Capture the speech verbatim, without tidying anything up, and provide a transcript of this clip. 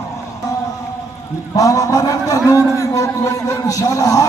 बाबा मरण दा लून भी मुक वैंदे इंशाअल्लाह।